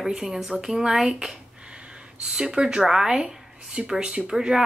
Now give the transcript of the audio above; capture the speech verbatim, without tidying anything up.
Everything is looking like. Super dry, super, super dry.